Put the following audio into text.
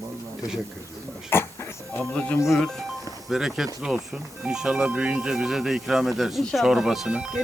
Teşekkür ederim. Ablacığım buyur. Bereketli olsun. İnşallah büyüyünce bize de ikram edersin çorbasını.